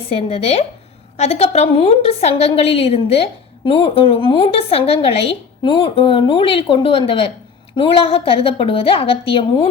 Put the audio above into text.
சேர்ந்தது. அதுக்கப்புறம் 3 சங்கங்களில் இருந்து 3 சங்கங்களை நூலில் கொண்டு வந்தவர் நூலாக கருதப்படுவது அகத்தியம்.